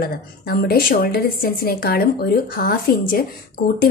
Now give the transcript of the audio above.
നമ്മുടെ ഷോൾഡർ ഡിസ്റ്റൻസിനേക്കാളും ഒരു half inch കൂട്ടി.